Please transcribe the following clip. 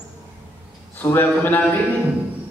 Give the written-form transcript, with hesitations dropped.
Sura ya 12.